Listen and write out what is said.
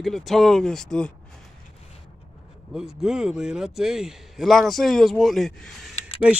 Look at the tongue and stuff. Looks good, man, I tell you. And like I said, you just want to make